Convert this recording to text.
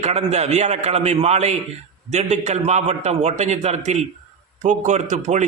கடந்த வியாழக்கிழமை மாலை திண்டுக்கல் மாவட்டம் ஒட்டன்சத்திரத்தில் போக்குவரத்து போலீஸ்.